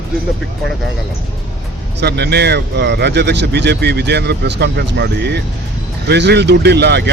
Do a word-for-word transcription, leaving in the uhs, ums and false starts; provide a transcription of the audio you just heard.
ಪಿಕ್ ಮಾಡೋಕ್ಕಾಗಲ್ಲ. ಸರ್, ನಿನ್ನೆ ಆ, ರಾಜ್ಯಾಧ್ಯಕ್ಷ BJP Vijayendra press conference ಮಾಡಿ ಟ್ರೆಜರಿಲಿ ದುಡ್ಡಿಲ್ಲ.